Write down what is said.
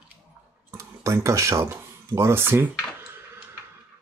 Tá encaixado. Agora sim.